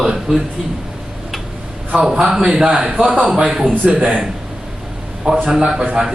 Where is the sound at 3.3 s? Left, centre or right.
Right.